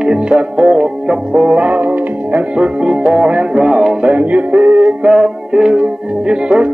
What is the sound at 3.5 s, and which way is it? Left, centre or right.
Music, centre.